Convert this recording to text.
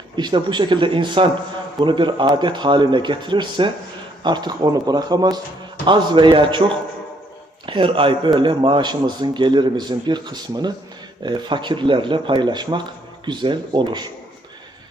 İşte bu şekilde insan bunu bir adet haline getirirse artık onu bırakamaz. Az veya çok her ay böyle maaşımızın, gelirimizin bir kısmını fakirlerle paylaşmak güzel olur.